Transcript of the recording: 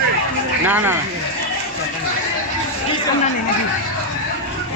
না না।